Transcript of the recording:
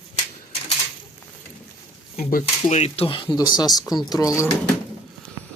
Бекплейту до SAS контролеру.